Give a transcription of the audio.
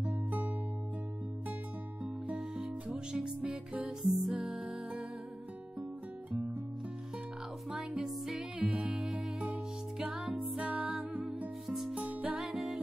Du schenkst mir Küsse auf mein Gesicht, ganz sanft. Deine